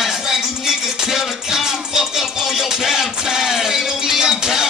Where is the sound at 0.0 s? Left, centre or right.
Centre.